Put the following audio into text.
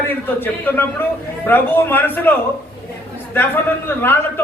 చెప్తున్నప్పుడు ప్రభువు మనసులో స్టెఫనును రాళ్లతో.